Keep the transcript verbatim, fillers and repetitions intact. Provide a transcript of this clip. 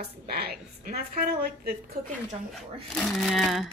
Bags. And that's kind of like the cooking junk drawer. Yeah.